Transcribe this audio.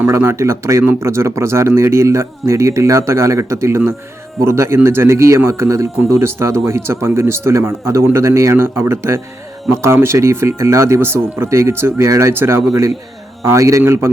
നമ്മുടെ നാട്ടിൽ അത്രയൊന്നും പ്രചാരം നേടിയിട്ടില്ലാത്ത കാലഘട്ടത്തിൽ നിന്ന് ബുർദ എന്ന് ജനകീയമാക്കുന്നതിൽ കുണ്ടൂർ ഉസ്താദ് വഹിച്ച പങ്ക് നിസ്തുലമാണ്. അതുകൊണ്ട് തന്നെയാണ് അവിടുത്തെ മഖാം ഷരീഫിൽ എല്ലാ ദിവസവും, പ്രത്യേകിച്ച് വ്യാഴാഴ്ച രാവുകളിൽ ആയിരങ്ങൾ